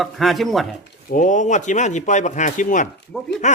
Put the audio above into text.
50 งวดให้ โอ้ งวดสิมาสิปล่อยบัก 50 งวด บ่ผิด